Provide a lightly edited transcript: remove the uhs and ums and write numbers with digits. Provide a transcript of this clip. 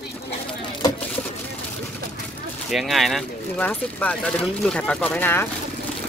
เลี้ยงง่ายนะ 150 บาทเดี๋ยวหนูถ่ายประกอบให้นะ